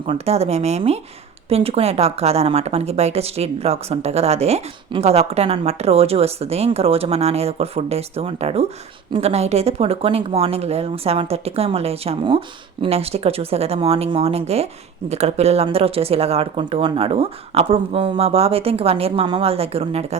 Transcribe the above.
ఉంటుంది. అది మేమేమి పెంచుకునే డాగ్ కాదనమాట. మనకి బయట స్ట్రీట్ డాగ్స్ ఉంటాయి కదా, అదే. ఇంకా అది ఒక్కటేనమాట, రోజు వస్తుంది. ఇంకా రోజు మా నాన్న ఏదో ఒకటి ఫుడ్ వేస్తూ ఉంటాడు. ఇంకా నైట్ అయితే పడుకొని ఇంక మార్నింగ్ 7:30కి ఏమో లేచాము. నెక్స్ట్ ఇక్కడ చూసా కదా, మార్నింగే ఇంక ఇక్కడ పిల్లలందరూ వచ్చేసి ఇలాగ ఆడుకుంటూ ఉన్నాడు. అప్పుడు మా బాబు అయితే ఇంక 1 ఇయర్ మా అమ్మ వాళ్ళ దగ్గర ఉన్నాడు కదా.